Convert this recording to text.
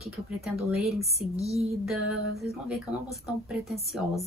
O que que eu pretendo ler em seguida. Vocês vão ver que eu não vou ser tão pretensiosa.